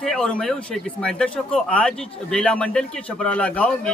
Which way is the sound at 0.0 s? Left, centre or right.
Centre.